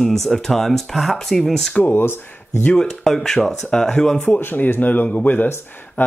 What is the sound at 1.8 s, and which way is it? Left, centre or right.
Speech, left.